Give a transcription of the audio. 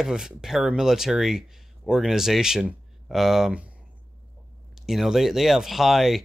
Of paramilitary organization. You know, they have high